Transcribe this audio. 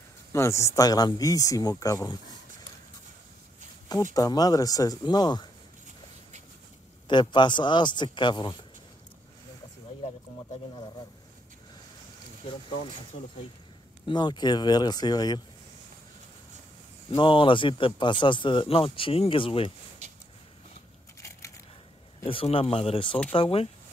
No, ese está grandísimo, cabrón. Puta madre, no. Te pasaste, cabrón. Nunca se va a ir a ver cómo está bien agarrado. Se metieron todos los anzuelos ahí. No, qué verga se iba a ir. No, ahora sí te pasaste. No chingues, güey. Es una madresota, güey.